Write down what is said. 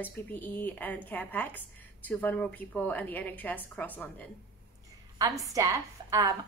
PPE and care packs to vulnerable people and the NHS across London. I'm Steph.